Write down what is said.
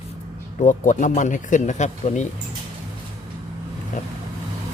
ตัวกดน้ำมันให้ขึ้นนะครับ ตัวนี้ ครับ